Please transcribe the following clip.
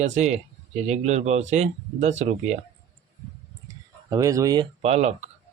છે, જે રેગ્યુલર ભાવ છે 10 રૂપિયા. હવે જોઈએ પાલક.